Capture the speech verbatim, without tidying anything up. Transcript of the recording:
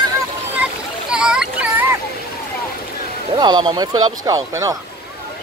Sei não, lá a mamãe foi lá buscar, não foi não?